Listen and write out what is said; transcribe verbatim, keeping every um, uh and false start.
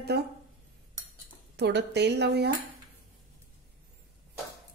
थोडं तेल लावूया.